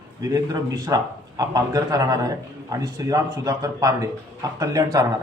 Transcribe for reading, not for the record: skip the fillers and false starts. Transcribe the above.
वीरेंद्र मिश्रा हा पालघरचा राहणार आहे आणि श्रीराम सुधाकर पारडे हा कल्याणचा राहणार आहे.